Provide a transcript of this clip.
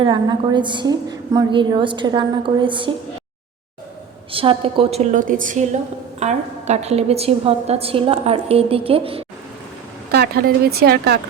রান্না করেছি, মুরগির রোস্ট রান্না করেছি, সাথে কচুরলতি ছিল আর কাঁঠালের বিচি ভর্তা ছিল। আর এইদিকে কাঁঠালের বিচি আর।